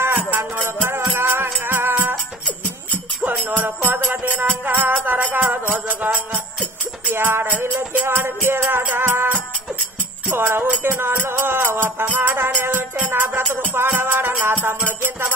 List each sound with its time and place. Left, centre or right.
0.0 s music: right
3.2 s music: right
7.2 s music: right
8.6 s music: right
10.3 s music: right